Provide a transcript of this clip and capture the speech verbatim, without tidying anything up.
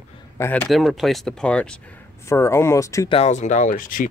I had them replace the parts for almost two thousand dollars cheaper.